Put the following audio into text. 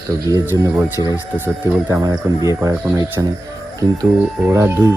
তো বিয়ের জন্য বলছে গাইস। তো সত্যি বলতে আমার এখন বিয়ে করার কোনো ইচ্ছা নেই, কিন্তু ওরা দুই।